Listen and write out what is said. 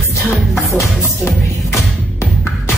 It's time for the story.